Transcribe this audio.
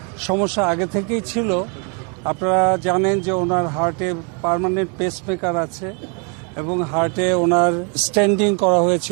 সমস্যা আগে থেকেই ছিল। আপনারা জানেন যে ওনার হার্টে পার্মানেন্ট পেসমেকার আছে এবং হার্টে ওনার স্টেন্টিং করা হয়েছিল।